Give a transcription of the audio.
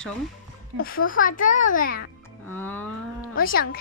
虫。我画这个呀。哦。我想。